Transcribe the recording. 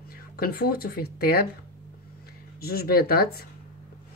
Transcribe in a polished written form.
كنفوتو فيه الطياب. جوج بيضات.